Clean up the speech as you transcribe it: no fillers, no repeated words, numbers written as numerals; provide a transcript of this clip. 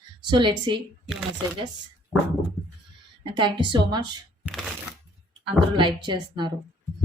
So let's see your messages and thank you so much. అందరూ like చేస్తున్నారు.